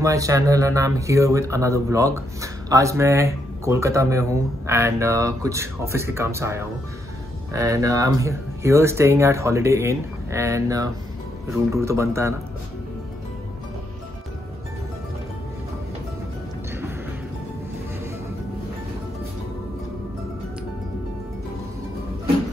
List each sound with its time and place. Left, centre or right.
0.0 s speech: centre